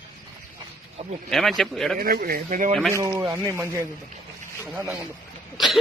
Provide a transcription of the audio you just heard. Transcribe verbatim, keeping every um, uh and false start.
ఏమని చెప్పు, ఏడ? పెద్ద మనిషి నువ్వు, అన్ని మంచిగా అవుతుంది. ప్రశాంతంగా ఉండు.